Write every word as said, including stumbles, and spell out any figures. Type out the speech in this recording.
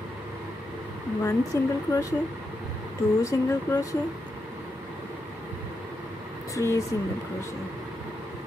One single crochet, two single crochet, three single crochet.